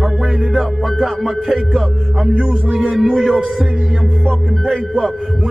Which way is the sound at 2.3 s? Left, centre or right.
Right.